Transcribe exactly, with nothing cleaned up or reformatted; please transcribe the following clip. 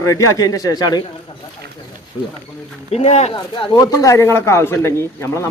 റെഡിയാക്കിയതിന്റെ ശേഷമാണ്. പിന്നെ പോത്തും കാര്യങ്ങളൊക്കെ ആവശ്യമുണ്ടെങ്കിൽ നമ്മളെ.